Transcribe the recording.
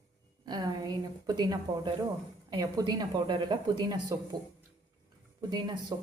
ಏನು ಪುದೀನ ಪೌಡರು, ಅಯ್ಯೋ ಪುದೀನ ಪೌಡರೆಲ್ಲ, ಪುದೀನ ಸೊಪ್ಪು.